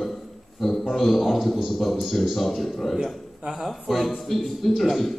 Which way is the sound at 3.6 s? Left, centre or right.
Centre.